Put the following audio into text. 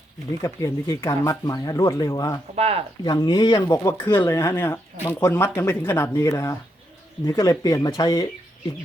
ทีนี้ก็เปลี่ยนวิธีการมัดใหม่ฮะรวดเร็วฮะ เพราะว่า อย่างนี้ยังบอกว่าเคลื่อนเลยนะฮะเนี่ยบางคนมัดยังไม่ถึงขนาดนี้เลยฮะ นี่ก็เลยเปลี่ยนมาใช้อีก